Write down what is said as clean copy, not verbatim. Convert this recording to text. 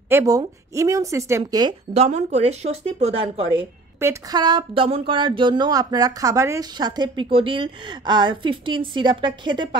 এবং ইমিউন সিস্টেমকে দমন করে স্বস্তি প্রদান করে। পেট খারাপ দমন করার জন্য আপনারা খাবারের সাথে প্রিকোডিল 15 সিরাপটা খেতে পারেন।